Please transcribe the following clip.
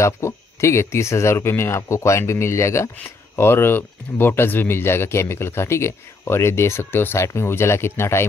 आपको, ठीक है। 30,000 रुपये में आपको कॉइन भी मिल जाएगा और बोटल्स भी मिल जाएगा केमिकल का, ठीक है। और ये देख सकते हो साइड में उजाला कितना टाइम।